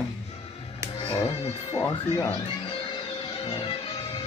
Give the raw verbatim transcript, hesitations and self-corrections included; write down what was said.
Oh, muito forte já. É.